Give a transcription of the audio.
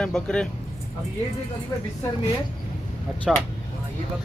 बकरे। अब ये देख अली भाई बिस्तर में है। अच्छा। हाँ, ये।